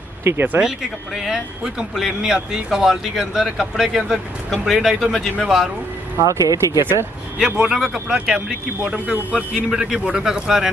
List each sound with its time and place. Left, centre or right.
0.2 s speech: right
0.6 s speech: centre
6.2 s speech: right
6.8 s speech: right
7.3 s a man's voice: centre
8.8 s a man's voice: centre
9.5 s a man's voice: centre